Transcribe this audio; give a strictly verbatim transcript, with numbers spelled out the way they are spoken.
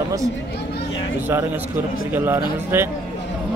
O'zlaringiz ko'rib turganlaringizdek.